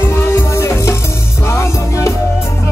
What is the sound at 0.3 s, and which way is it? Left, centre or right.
Music, left.